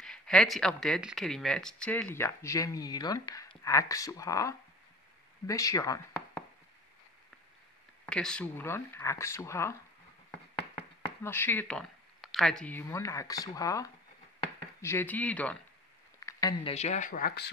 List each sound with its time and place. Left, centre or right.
0.0 s speech: centre
8.0 s speech: centre
11.2 s speech: centre
16.2 s a sound: centre
16.7 s speech: left